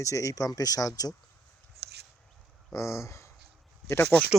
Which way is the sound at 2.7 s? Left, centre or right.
Left.